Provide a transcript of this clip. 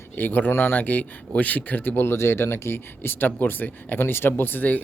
এই ঘটনা নাকি ওই শিক্ষার্থী বললো যে এটা নাকি স্টাফ করছে। এখন স্টাফ বলছে যে।